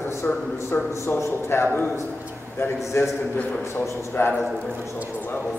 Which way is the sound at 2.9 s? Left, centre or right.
Left.